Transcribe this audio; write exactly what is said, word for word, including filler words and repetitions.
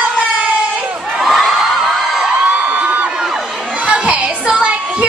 L A! Okay, so like, here.